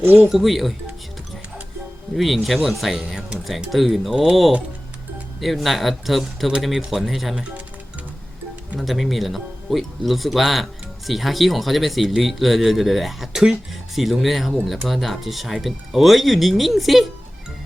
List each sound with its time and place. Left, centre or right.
0.0 s speech: right
0.3 s speech: centre
2.1 s speech: centre
5.4 s speech: centre
8.8 s speech: centre